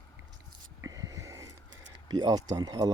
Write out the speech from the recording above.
Bir alttan.